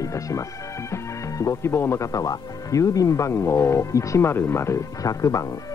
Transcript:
いたします。ご希望の方は郵便番号100-100番。